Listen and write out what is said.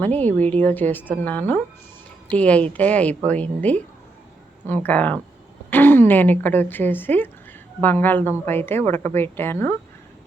ఈ వీడియో చేస్తున్నాను. టీ అయితే అయిపోయింది. ఇంకా నేను ఇక్కడ వచ్చేసి బంగాళదుంప అయితే ఉడకబెట్టాను.